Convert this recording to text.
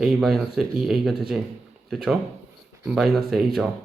A-2a가 되지. 그쵸? 마이너스 a죠.